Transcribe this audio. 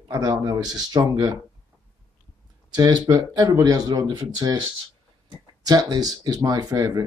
I don't know, it's a stronger taste, but everybody has their own different tastes. Tetley's is my favourite.